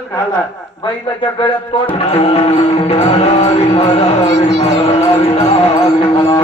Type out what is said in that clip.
घाला बैलाच्या गळ्यात तोड.